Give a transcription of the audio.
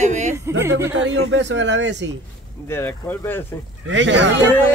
¿No te gustaría un beso de la Bessie? ¿De la cual Bessie? Ella.